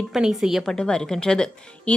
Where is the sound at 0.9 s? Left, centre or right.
Centre.